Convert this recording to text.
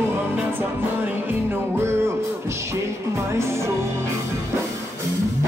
Amounts of money in the world to shake my soul.